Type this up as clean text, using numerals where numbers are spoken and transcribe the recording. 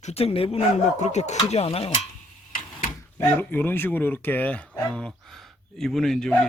주택 내부는 뭐 그렇게 크지 않아요. 요런 식으로 이렇게 이분은 이제 여기.